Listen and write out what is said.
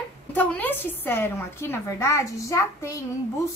Então, neste sérum aqui, na verdade, já tem um